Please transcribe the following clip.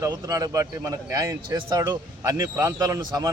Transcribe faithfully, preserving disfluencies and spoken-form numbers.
అవుతున్నాడు కాబట్టి మనకు న్యాయం చేస్తాడు, అన్ని ప్రాంతాలను సమాన.